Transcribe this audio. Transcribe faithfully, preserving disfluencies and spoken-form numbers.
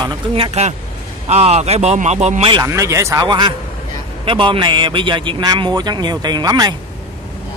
Nó cứng ngắc ha. À, cái bơm mở bơm máy lạnh nó dễ sợ quá ha. Cái bơm này bây giờ Việt Nam mua chắc nhiều tiền lắm đây.